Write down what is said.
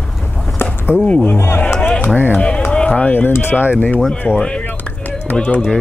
Oh, man. High and inside, and he went for it. Way to go, Gabe.